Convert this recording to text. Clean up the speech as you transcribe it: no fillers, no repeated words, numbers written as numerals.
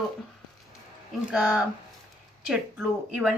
ఇంకా చెట్లు ఇవన్నీ.